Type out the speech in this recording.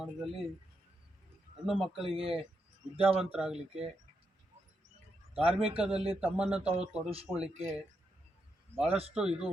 ಪ್ರಮಾಣದಲ್ಲಿ ಹೆಣ್ಣು ಮಕ್ಕಳಿಗೆ ವಿದ್ಯಾವಂತರಾಗಲಿಕ್ಕೆ, ಧಾರ್ಮಿಕದಲ್ಲಿ ತಮ್ಮನ್ನು ತಾವು ತೊಡಗಿಸ್ಕೊಳ್ಳಿಕ್ಕೆ ಭಾಳಷ್ಟು ಇದು.